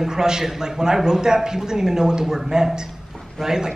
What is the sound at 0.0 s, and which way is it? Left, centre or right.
Speech, centre.